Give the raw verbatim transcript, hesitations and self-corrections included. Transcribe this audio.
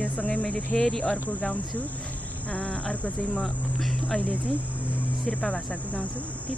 यो सँगै मैले फेरि अर्को गाउँछु। अर्को चाहिँ म अहिले चाहिँ शेर्पा भाषाको गाउँछु।